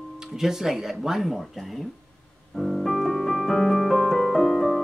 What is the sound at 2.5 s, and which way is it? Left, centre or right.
Piano, centre.